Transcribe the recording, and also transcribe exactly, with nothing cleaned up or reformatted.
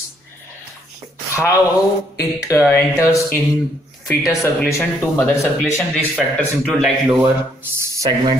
How it uh, enters in fetal circulation to mother circulation. Risk factors include like lower segment.